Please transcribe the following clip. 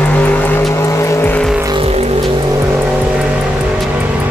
(no speech)